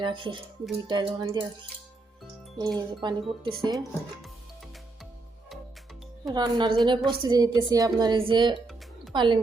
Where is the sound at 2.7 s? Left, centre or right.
Centre.